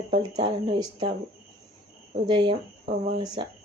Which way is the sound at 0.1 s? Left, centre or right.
Centre.